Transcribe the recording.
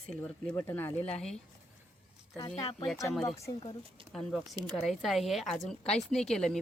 Silver play button आलेलं आहे. तर हे आता आपण याच्यामध्ये अनबॉक्सिंग करू. अनबॉक्सिंग करायचं आहे. अजून काहीच नाही केलं मी.